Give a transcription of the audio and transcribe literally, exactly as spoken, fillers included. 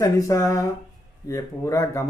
सा, ये पूरा गम।